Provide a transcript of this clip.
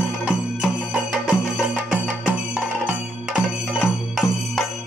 (no speech)